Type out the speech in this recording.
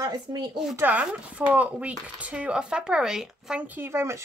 That is me all done for week 2 of February. Thank you very much.